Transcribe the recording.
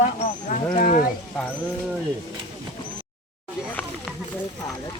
ป้าเอ้ย